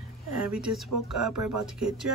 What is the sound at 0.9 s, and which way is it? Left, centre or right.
Speech, right.